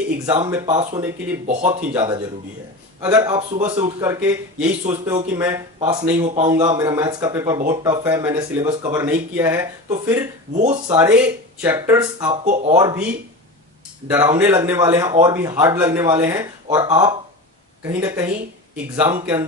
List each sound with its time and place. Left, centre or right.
0.5 s speech: centre
1.4 s speech: right
1.9 s speech: centre
5.0 s speech: right
5.3 s speech: centre
14.1 s speech: centre